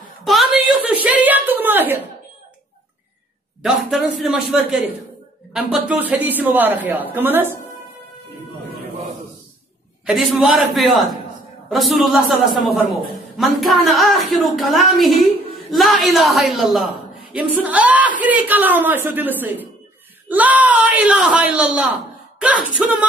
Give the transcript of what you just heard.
پانہٕ یُتھ شریعتُک مٲہِر، ڈاکٹرن سۭتۍ مشورٕ کٔرِتھ، امہِ پتہٕ پیوٚوُس حدیث مبارک یاد۔ کٕمن حض؟ حدیث مبارک پیوٚو یاد۔ رسول اللہ صلی اللہ علیہ وسلم فرمو، من کان آخر کلامہ لا الہ الا اللہ، ییٚمۍ سُنٛد ٲخری کلام آسیو دِلہٕ سۭتۍ لا الہ الا اللہ، کانٛہہ چھُنہٕ۔